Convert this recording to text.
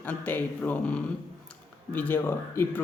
అంతే. ఇప్పుడు విజయవాడ ఇప్పుడు.